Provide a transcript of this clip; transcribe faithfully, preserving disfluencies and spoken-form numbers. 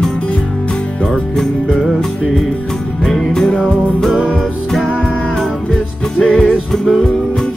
Dark and dusty, painted on the sky, misty taste of moon.